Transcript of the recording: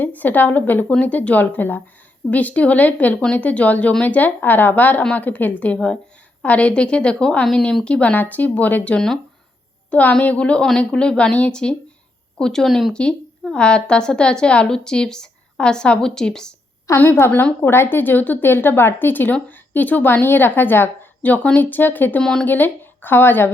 সেটা হলো বেলকনিতে জল ফেলা। বৃষ্টি হলে বেলকনিতে জল জমে যায় আর আবার আমাকে ফেলতে হয়। আর এদিকে দেখো আমি নিমকি বানাচ্ছি বরের জন্য। তো আমি এগুলো অনেকগুলোই বানিয়েছি, কুচো নিমকি, আর তার সাথে আছে আলুর চিপস আর সাবুর চিপস। আমি ভাবলাম কড়াইতে যেহেতু তেলটা বাড়তি ছিল, কিছু বানিয়ে রাখা যাক, যখন ইচ্ছা খেতে মন গেলে খাওয়া যাবে।